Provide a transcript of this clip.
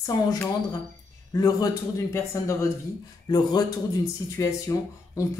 Ça engendre le retour d'une personne dans votre vie, le retour d'une situation.